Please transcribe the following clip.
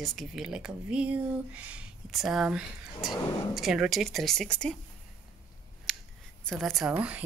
Just give you like a view. It can rotate 360. So that's how.